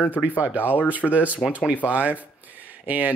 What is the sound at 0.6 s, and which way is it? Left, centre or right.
Speech, left.